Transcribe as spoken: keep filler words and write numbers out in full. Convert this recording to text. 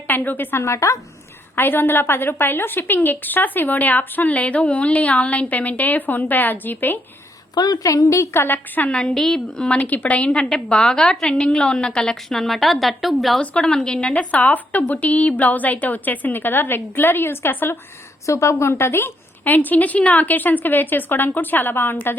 Ten rupees అనమాట. ఐదు వందల పది రూపాయలు. Shipping extra, COD option లేదు. Only online పేమెంటే, PhonePe are GPay. Full trendy collection అండి. మనకి ఇప్పుడు ఏంటంటే బాగా ట్రెండింగ్లో ఉన్న కలెక్షన్ అనమాట. That blouse కూడా మనకి ఏంటంటే సాఫ్ట్ బుటీ బ్లౌజ్ అయితే వచ్చేసింది కదా. రెగ్యులర్ యూస్కి అసలు సూపర్గా ఉంటుంది. అండ్ చిన్న చిన్న అకేషన్స్కి వేర్ చేసుకోవడానికి కూడా చాలా బాగుంటుంది.